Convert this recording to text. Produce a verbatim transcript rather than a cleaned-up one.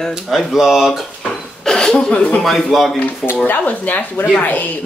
I vlog. What am I vlogging for? That was nasty. Whatever I ate.